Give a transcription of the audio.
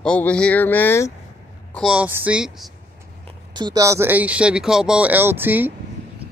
Over here, man. Cloth seats. 2008 Chevy Cobalt LT.